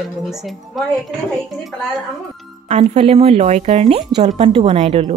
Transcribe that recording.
বহিছে। আনফালে মই লয় কাৰণে জলপানটো বনাই ল'লোঁ।